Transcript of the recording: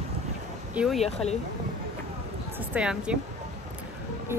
И уехали со стоянки.